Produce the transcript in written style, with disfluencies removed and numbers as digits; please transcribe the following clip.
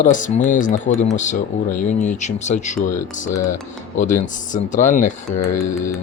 Зараз ми знаходимося у районі Чимсачої. Це один з центральних.